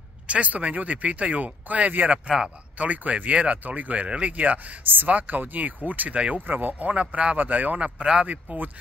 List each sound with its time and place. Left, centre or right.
0.3 s speech: right
2.0 s speech: centre
2.8 s speech: right
4.8 s speech: right
5.1 s speech: right
6.3 s speech: right
6.9 s speech: right
7.3 s speech: right
8.0 s speech: right
8.5 s speech: right